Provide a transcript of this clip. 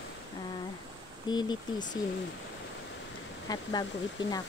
lilitisin at bago ipinako.